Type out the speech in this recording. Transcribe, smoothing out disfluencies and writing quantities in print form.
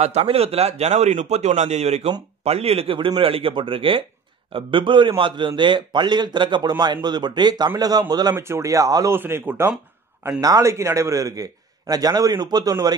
தமிழகத்தில் ஜனவரி 31ஆம் தேதி வரைக்கும் பள்ளிகளுக்கு விடுமுறை அளிக்கப்பட்டிருக்கு. பிப்ரவரி மாதத்திலிருந்து பள்ளிகள் திறக்கப்படுமா என்பது பற்றி தமிழக முதலமைச்சருடைய ஆலோசனை கூட்டம் நாளைக்கு நடைபெற இருக்கு. ஏன்னா ஜனவரி 31 வரைக்கும்.